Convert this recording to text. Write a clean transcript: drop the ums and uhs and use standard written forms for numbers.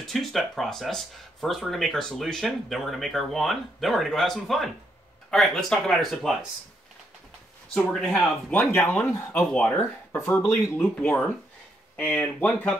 A two-step process. First, we're going to make our solution, then we're going to make our wand, then we're going to go have some fun. All right, let's talk about our supplies. So we're going to have 1 gallon of water, preferably lukewarm, and 1 cup